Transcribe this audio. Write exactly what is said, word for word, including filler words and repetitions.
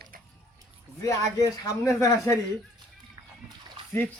যে আগে সামনে যায় সারি চিপস।